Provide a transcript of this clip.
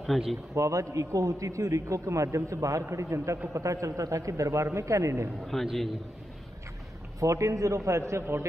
हाँ जी। वो आवाज़ इको होती थी और इको के माध्यम से बाहर खड़ी जनता को पता चलता था कि दरबार में क्या निर्णय हुआ। हाँ जी जी। 1405 से।